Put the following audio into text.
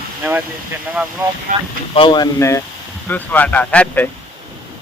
નવા દિવસે નવા બ્લોગમાં પવન ને સુસવાટા સાથે.